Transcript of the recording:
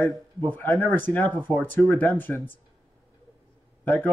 I never seen that before. 2 redemptions. That